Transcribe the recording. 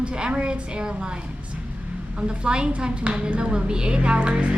To Emirates Airlines. The flying time to Manila will be 8 hours.